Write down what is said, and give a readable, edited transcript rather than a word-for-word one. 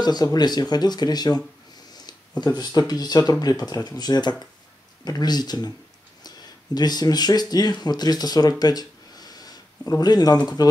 Это в лес я входил, скорее всего, вот это 150 рублей потратил. Уже я так приблизительно. 276 и вот 345 рублей недавно купил.